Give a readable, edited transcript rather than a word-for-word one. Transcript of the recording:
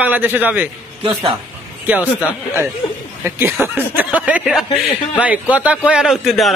বাংলাদেশে যাবে? কি অবস্থা? কি অবস্থা? কি অবস্থা ভাই? কথা কয় আর উত্তর দেওয়া।